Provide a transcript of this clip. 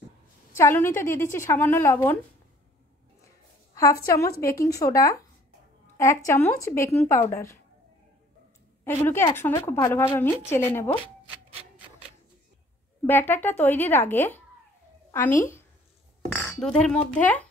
চালুনিতে দিয়ে দিচ্ছি সামান্য লবণ, হাফ চামচ বেকিং সোডা, 1 চামচ বেকিং পাউডার। এগুলোকে একসঙ্গে খুব ভালোভাবে আমি চেলে নেব। ব্যাটারটা তৈরির আগে আমি দুধের মধ্যে